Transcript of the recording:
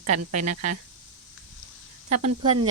กันไปนะคะ ถ้าเพื่อนๆ